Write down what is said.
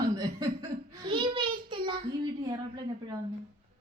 ഈ വീട്ടില. ഈ വീട്ടിൽ എയറോപ്ലെയിൻ എപ്പോഴാ വന്നത്?